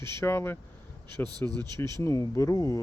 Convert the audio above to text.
Зачищали. Зараз все зачищу, ну, беру.